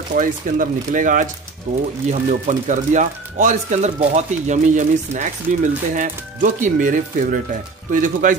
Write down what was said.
Toy इसके अंदर निकलेगा आज। तो ये हमने ओपन कर दिया और इसके अंदर बहुत ही yummy yummy snacks भी मिलते हैं जो कि मेरे फेवरेट हैं। तो ये देखो गाइस।